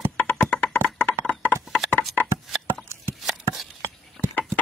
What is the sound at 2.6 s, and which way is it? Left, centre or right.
Chopping, right.